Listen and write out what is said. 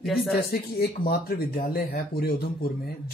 दीदी, जैसे कि एकमात्र विद्यालय है पूरे उधमपुर में।